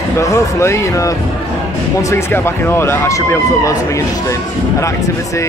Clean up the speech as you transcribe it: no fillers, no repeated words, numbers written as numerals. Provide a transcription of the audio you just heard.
But hopefully, you know, once things get back in order, I should be able to upload something interesting. An activity.